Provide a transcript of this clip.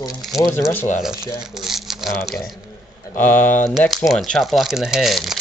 What was the wrestle out of? Oh, okay. Next one, chop block in the head.